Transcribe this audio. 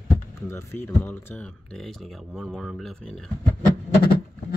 Because I feed them all the time. They actually got one worm left in there.